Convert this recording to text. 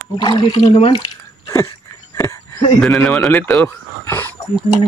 Oh, dito na naman. Doon na naman ulit, oh. Dito na.